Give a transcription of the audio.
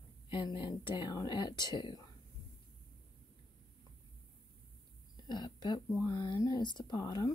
And then down at 2. Up at 1 is the bottom.